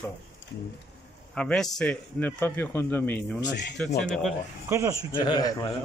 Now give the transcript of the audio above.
Avesse nel proprio condominio una situazione così, cosa succederebbe?